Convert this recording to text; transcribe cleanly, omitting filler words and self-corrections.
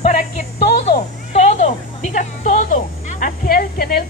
Para que todo, todo, diga todo, aquel que en él.